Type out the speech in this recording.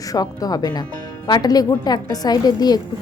শক্ত হবে না। পাটালি গুড়টা একটা সাইডে দিয়ে একটু।